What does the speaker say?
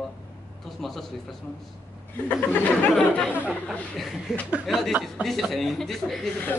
Toastmasters refreshments. This is an